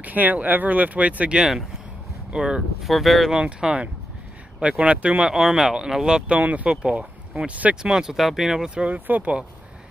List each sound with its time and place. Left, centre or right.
0.0 s speech: right
2.3 s speech: centre
2.9 s speech: centre
3.3 s speech: centre
7.9 s speech: centre